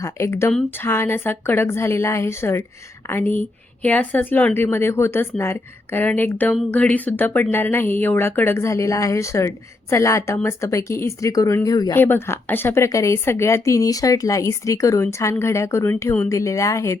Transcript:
एकदम छान असा कडक झालेला आहे शर्ट आणि हे असंच लॉन्ड्रीमध्ये होत असणार, कारण एकदम घडीसुद्धा पडणार नाही एवढा कडक झालेला आहे शर्ट. चला आता मस्तपैकी इस्त्री करून घेऊया. हे बघा, अशा प्रकारे सगळ्या तिन्ही शर्टला इस्त्री करून छान घड्या करून ठेवून दिलेल्या आहेत.